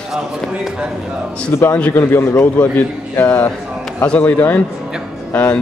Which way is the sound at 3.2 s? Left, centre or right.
Left.